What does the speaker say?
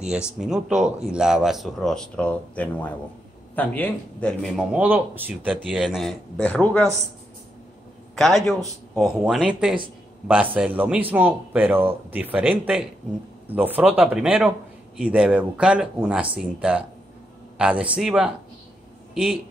10 minutos y lava su rostro de nuevo. También, del mismo modo, si usted tiene verrugas, callos o juanetes, va a ser lo mismo, pero diferente. Lo frota primero y debe buscar una cinta adhesiva y